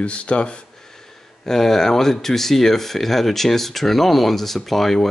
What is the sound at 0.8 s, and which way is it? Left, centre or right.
Speech, centre.